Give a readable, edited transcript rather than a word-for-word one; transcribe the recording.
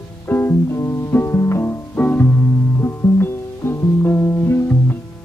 (no speech)